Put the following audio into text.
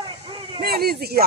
Meli zi ya.